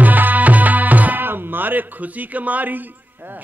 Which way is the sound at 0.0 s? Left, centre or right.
Right.